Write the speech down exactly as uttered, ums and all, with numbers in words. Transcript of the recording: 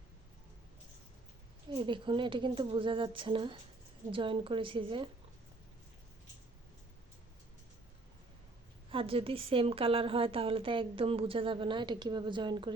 এই দেখুন, এটা কিন্তু বোঝা যাচ্ছে না জয়েন করেছি যে। আর যদি সেম কালার হয় তাহলে তো একদম বোঝা যাবে না এটা কিভাবে জয়েন করে।